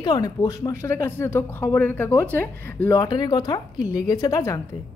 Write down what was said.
এই কারণে পোস্টমাস্টারের কাছে যেত খবরের কাগজে লটারির কথা কি লেগেছে তা জানতে।